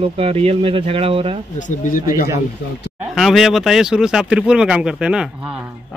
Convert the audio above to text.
लोग का रियल में ऐसा झगड़ा हो रहा है, ऐसे बीजेपी का हाल है। हाँ भैया बताइए, शुरू से आप त्रिपुर में काम करते हैं ना? हाँ।